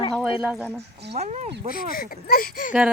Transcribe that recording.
हवाय लागा ना. मला बरं वाटत. घरात.